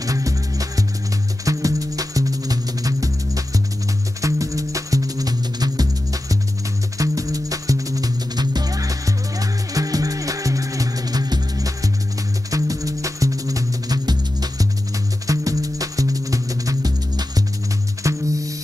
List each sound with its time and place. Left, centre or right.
0.0 s music: right